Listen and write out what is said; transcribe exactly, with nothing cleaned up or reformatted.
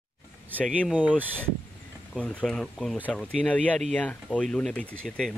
Seguimos con, con nuestra rutina diaria, hoy lunes veintisiete de